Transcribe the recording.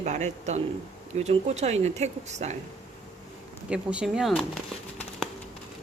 말했던 요즘 꽂혀있는 태국쌀. 이게 보시면.